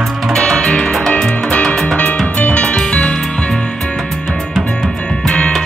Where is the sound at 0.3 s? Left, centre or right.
Centre.